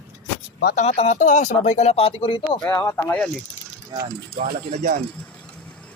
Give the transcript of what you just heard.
Batanga-tanga to ha, sumabay kalapati ko rito. Kaya nga, tanga yan eh. Yan, bahala sila dyan.